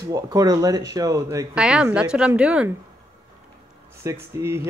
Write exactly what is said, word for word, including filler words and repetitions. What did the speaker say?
Quarter, let it show. Like I am. That's what I'm doing. sixty.